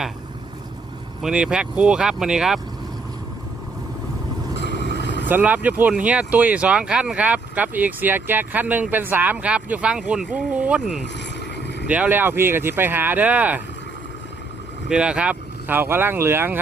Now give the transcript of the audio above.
มื้อนี้แพ็คคู่ครับมื้อนี้ครับ สำหรับญี่ปุ่นเฮียตุยสองคันครับ กับอีกเสียแก๊กคันหนึ่งเป็นสามครับ อยู่ฟังพุ่นพูน เดี๋ยวแล้วพี่ก็สิไปหาเด้อ พี่ละครับเขากำลังเหลือง